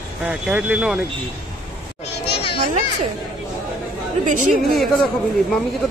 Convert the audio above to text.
হ্যাঁ, ক্যারেট লেনও অনেক ভিড়। ভালো লাগছে বেশি। মিনি, এটা দেখো মিনি, মামি যেটা।